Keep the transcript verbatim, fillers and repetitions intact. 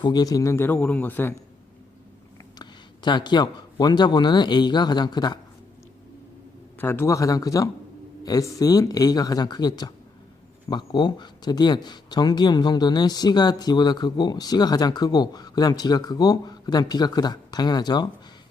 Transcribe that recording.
보기에서 있는 대로 고른 것은, 자, 기역 원자 번호는 A가 가장 크다. 자, 누가 가장 크죠? S인 A가 가장 크겠죠. 맞고, 자, 니은 전기 음성도는 C가 D보다 크고, C가 가장 크고, 그 다음 D가 크고, 그 다음 B가 크다. 당연하죠.